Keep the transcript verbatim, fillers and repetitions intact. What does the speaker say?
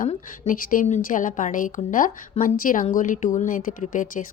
Next time నుంచి అలా పడేయకుండా మంచి రంగోలీ టూల్ని అయితే ప్రిపేర్ చేసుకో.